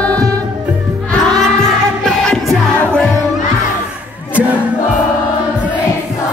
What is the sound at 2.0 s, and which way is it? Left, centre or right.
Music, centre.